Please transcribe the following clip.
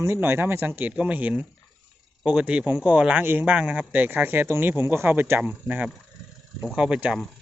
นิดหน่อยถ้าไม่สังเกตก็ไม่เห็น ปกติผมก็ล้างเองบ้างนะครับ แต่ car care ตรงนี้ผมก็เข้าไปจำนะครับ ผมเข้าไปจำ